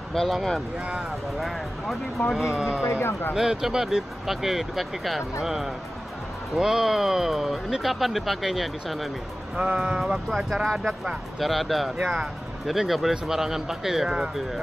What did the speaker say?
Balangan. Ya, boleh. Mau dipegang kan? Nih, coba dipakaikan. Nah. Wow, ini kapan dipakainya di sana nih? Waktu acara adat, Pak. Acara adat. Ya. Jadi nggak boleh sembarangan pakai ya berarti ya.